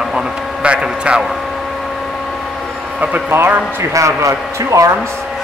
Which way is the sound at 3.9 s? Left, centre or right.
Right.